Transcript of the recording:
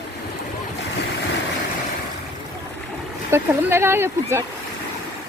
Bakalım neler yapacak.